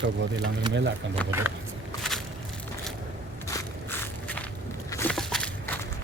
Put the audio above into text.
ಹೋಗ್ಬೋದು, ಇಲ್ಲಾಂದ್ರೆ ಮೇಲೆ ಹಾಕೊಂಡು ಹೋಗ್ಬೋದು.